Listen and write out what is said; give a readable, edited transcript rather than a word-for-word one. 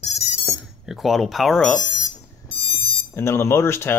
Your quad will power up, and then on the motors tab,